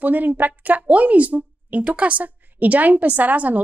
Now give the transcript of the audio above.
poner en práctica hoy mismo en tu casa y ya empezarás a